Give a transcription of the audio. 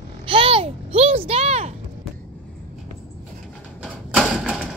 Hey, who's that?